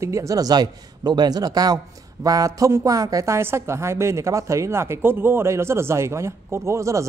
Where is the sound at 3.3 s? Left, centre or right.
Right.